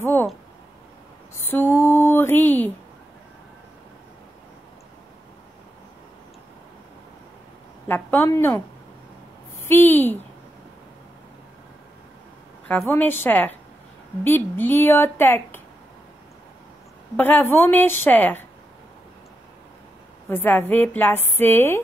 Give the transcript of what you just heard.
Bravo. Souris. La pomme, non. Fille. Bravo mes chers. Bibliothèque. Bravo mes chers. Vous avez placé.